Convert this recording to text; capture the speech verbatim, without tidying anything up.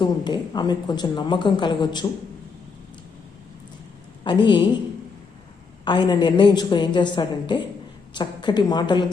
ఉంటే ఆమెకు కొంచెం నమ్మకం కలగచ్చు అని ఆయన నిర్ణయించుకుని ఏం చేస్తాడంటే చక్కటి మాటలు.